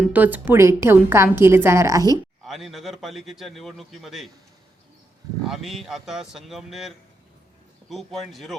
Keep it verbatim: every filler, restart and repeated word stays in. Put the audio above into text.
तोच पुढे ठेवून काम केले जाणार आहे. आणि नगरपालिकेच्या निवडणुकीमध्ये आम्ही आता संगमनेर two point zero.